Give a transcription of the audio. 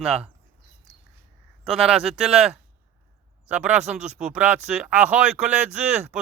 To na razie tyle. Zapraszam do współpracy. Ahoj, koledzy!